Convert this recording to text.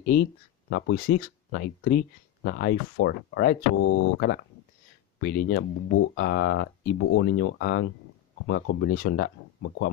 8, na po'y 6, na 3, na I 4. Alright, so kana pwede niya ibuo ninyo ang mga combination da magkuha.